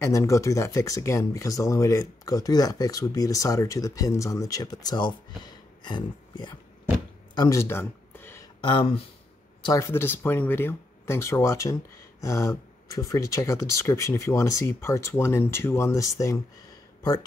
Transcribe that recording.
And then go through that fix again, because the only way to go through that fix would be to solder to the pins on the chip itself. And yeah, I'm just done. Sorry for the disappointing video. Thanks for watching. Feel free to check out the description if you want to see parts 1 and 2 on this thing. Part